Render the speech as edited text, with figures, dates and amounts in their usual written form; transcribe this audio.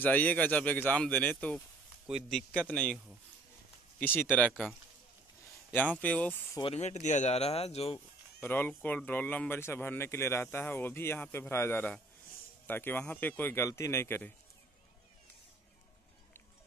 जाइएगा जब एग्ज़ाम देने तो कोई दिक्कत नहीं हो किसी तरह का। यहाँ पे वो फॉर्मेट दिया जा रहा है जो roll call roll number इसे भरने के लिए रहता है, वो भी यहाँ पे भराया जा रहा है ताकि वहाँ पे कोई गलती नहीं करे।